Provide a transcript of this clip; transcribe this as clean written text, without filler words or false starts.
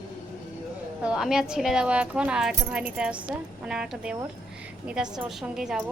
তো আমি আর ছেলে যাবো এখন, আর একটা ভাই নিতে আসছে, মানে আমার একটা দেওর নিতে আসছে, ওর সঙ্গেই যাবো।